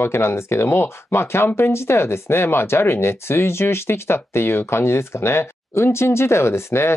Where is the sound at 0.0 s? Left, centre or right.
Left.